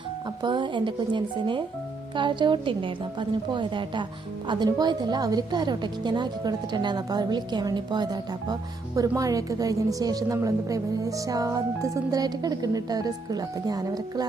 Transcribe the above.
അപ്പോൾ എന്റെ കുഞ്ഞൻസിന് കരോട്ട ഉണ്ടായിരുന്നു. അപ്പോൾ അതിന് പോയതാട്ടാ. അതിന് പോയതല്ല, അവർ കരോട്ടയ്ക്ക് ഞാൻ ആക്കി കൊടുത്തിട്ടുണ്ടായിരുന്നു. അപ്പോൾ അവർ വിളിക്കാൻ വേണ്ടി പോയതാട്ടാ. അപ്പോൾ ഒരു മഴയൊക്കെ കഴിഞ്ഞതിന് ശേഷം നമ്മളെന്ത് പറയുക, ശാന്ത സുന്ദരമായിട്ട് കിടക്കുന്നുണ്ട് അവർ സ്കൂളിൽ. അപ്പോൾ ഞാനവരെ